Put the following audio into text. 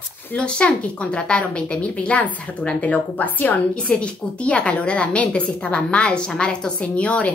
Los yanquis contrataron 20.000 freelancers durante la ocupación y se discutía acaloradamente si estaba mal llamar a estos señores.